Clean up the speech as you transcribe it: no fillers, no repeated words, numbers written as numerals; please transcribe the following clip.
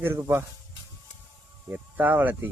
இருக்குப்பா. எத்தா வளர்த்தி.